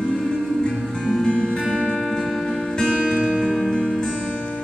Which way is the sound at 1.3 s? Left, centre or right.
Left.